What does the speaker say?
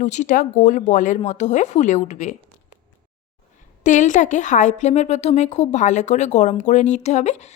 লুচিটা গোল বলের মতো হয়ে ফুলে উঠবে। তেলটাকে হাই ফ্লেমে প্রথমে খুব ভালো করে গরম করে নিতে হবে।